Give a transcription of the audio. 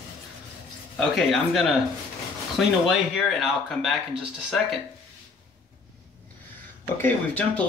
Okay, I'm gonna clean away here and I'll come back in just a second. Okay, we've jumped a